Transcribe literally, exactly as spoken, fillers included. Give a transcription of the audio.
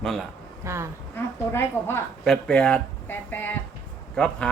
นั่นล่ะ ค่ะ อ่ะตัวใดก็พ่อ แปดแปด แปดแปด กับ